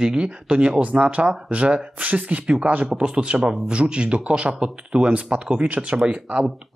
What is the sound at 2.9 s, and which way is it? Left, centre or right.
Speech, right.